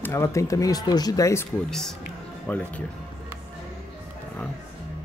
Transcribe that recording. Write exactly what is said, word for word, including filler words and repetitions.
Ela tem também estojo de dez cores. Olha aqui, ó. Tá?